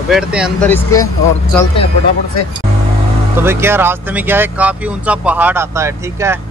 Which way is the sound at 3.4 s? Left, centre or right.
Centre.